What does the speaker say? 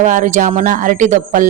తెల్లవారుజామున అరటి దొప్పల్లో.